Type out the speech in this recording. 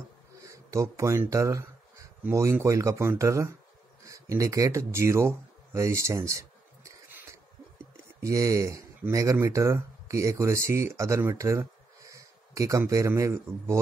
तो pointer, moving coil का pointer indicate zero resistance. ये मेगर मीटर की accuracy other metre के कंपेयर में बहुत।